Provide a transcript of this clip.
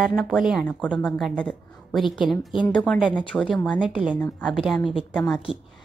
പോലെയാണ് കുടുംബം കണ്ടത്. ഒരിക്കലും എന്തുകൊണ്ടെന്ന ചോദ്യം വന്നിട്ടില്ലെന്നും അഭിരാമി വ്യക്തമാക്കി.